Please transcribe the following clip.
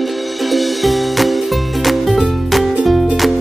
(no speech)